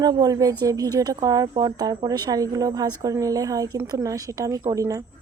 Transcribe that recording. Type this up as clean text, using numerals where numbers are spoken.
তোমরা বলবে যে ভিডিওটা করার পর তারপরে শাড়িগুলো ভাঁজ করে নিলে হয়, কিন্তু না, সেটা আমি করি না।